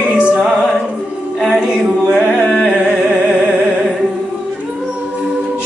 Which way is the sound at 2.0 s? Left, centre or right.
Centre.